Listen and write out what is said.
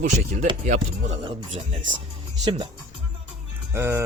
Bu şekilde yaptım. Buraları düzenleriz. Şimdi.